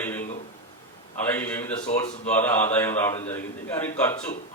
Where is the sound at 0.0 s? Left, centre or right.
Centre.